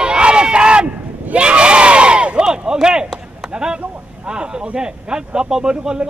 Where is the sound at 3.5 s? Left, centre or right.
Centre.